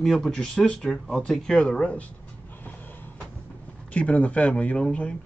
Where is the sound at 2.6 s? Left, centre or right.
Left.